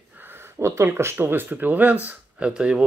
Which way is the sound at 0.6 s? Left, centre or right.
Right.